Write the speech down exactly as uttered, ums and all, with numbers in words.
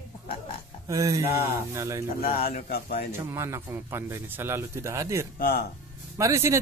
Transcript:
Hei, Nah, nala ini. Kena anu kapa ini. Macam mana kamu pandai ini selalu tidak hadir. Ah. Mari sini.